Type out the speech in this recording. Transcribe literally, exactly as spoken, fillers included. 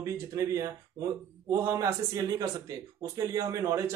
भी जितने भी हैं वो वो हम ऐसे सेल नहीं कर सकते, उसके लिए हमें नॉलेज।